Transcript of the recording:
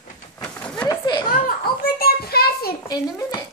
What is it? Mama, open that present. In a minute.